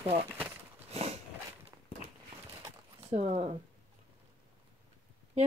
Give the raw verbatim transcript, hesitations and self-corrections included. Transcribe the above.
Box. So yeah.